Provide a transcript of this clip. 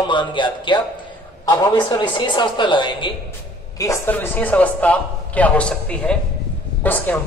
मान ज्ञात किया। अब हम इस पर विशेष अवस्था लगाएंगे कि इस पर विशेष अवस्था क्या हो सकती है, उसके हम।